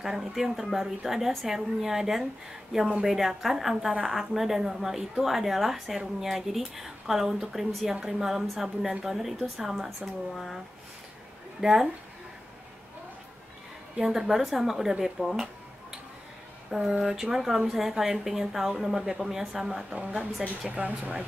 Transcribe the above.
Sekarang itu yang terbaru itu ada serumnya, dan yang membedakan antara acne dan normal itu adalah serumnya. Jadi kalau untuk krim siang, krim malam, sabun dan toner itu sama semua. Dan yang terbaru sama udah BPOM. Cuman kalau misalnya kalian pengen tahu nomor BPOM-nya sama atau enggak, bisa dicek langsung aja.